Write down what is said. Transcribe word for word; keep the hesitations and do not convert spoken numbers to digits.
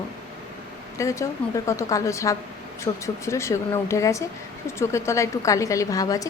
দেখেছো মুখের কত কালো ছাপ ছোপ ছোপ ছিল, সেগুলো উঠে গেছে। শুধু চোখের তলায় একটু কালি কালি ভাব আছে।